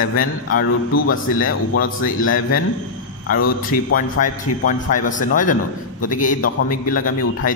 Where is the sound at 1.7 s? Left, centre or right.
Left.